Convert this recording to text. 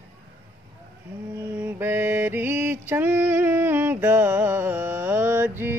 बैरी चंदा जी।